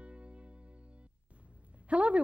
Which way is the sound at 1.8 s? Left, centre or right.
Right.